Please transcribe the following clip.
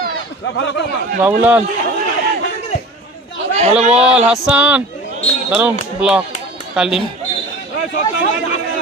বাবুলাল, ভালো বল, হাসান, দারুণ ব্লক কালিম।